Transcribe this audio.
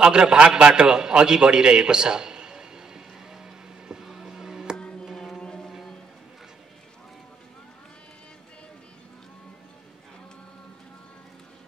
अग्रभागबाट अघि बढिरहेको छ।